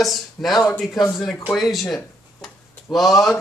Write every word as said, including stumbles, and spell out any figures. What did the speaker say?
Now it becomes an equation. Log.